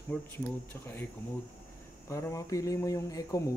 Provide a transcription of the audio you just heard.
Sports mode, tsaka eco mode. Para mapili mo yung eco mode,